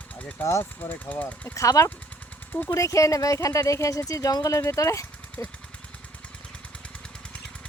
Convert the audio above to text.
আগে কাজ পরে খাবার। খাবার কুকুরে খেয়ে নেবে, এখানটা রেখে এসেছি জঙ্গলের ভেতরে।